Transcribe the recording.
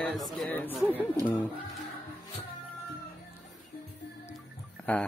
Yes, yes.